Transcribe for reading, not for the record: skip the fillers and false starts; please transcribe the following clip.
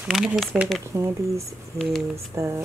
One of his favorite candies is the